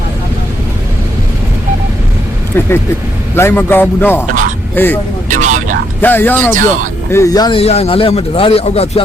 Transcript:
လိုင်းမကောင်းဘူးနော်။ အေး။ တင်ပါဗျာ။ ရရတော့ပြော။ အေး ရနေရ ငါလည်းမတရားတွေအောက်ကဖြတ်။